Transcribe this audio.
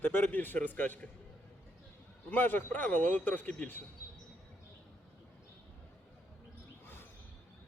Тепер більше розкачка. В межах правил, але трошки більше.